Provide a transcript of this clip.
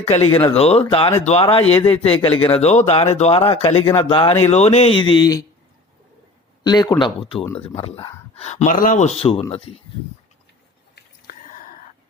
కలిగినదో దాని ద్వారా ఏదైతే కలిగినదో దాని ద్వారా కలిగిన దానిలోనే ఇది లేకుండా పోతూ ఉన్నది, మరలా మరలా వస్తూ ఉన్నది.